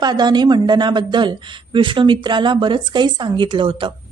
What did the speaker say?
पादाने मंडनाबद्दल विष्णुमित्राला बरंच काही सांगितलं होतं.